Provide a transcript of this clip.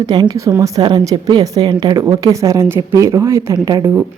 Thank you so much sir అని చెప్పి SI అంటాడు. ఓకే సార్ అని చెప్పి రోహిత్ అంటాడు.